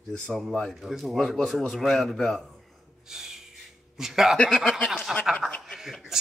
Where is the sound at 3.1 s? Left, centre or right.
Centre.